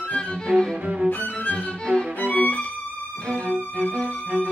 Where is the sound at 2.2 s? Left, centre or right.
Left.